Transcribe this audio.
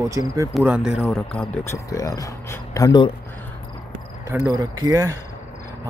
Coaching पे पूरा अंधेरा हो रखा है, आप देख सकते हो यार। ठंड हो रखी है।